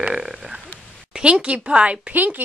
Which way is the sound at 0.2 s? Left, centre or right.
Centre.